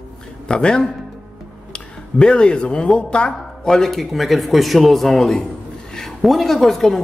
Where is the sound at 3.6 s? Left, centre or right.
Centre.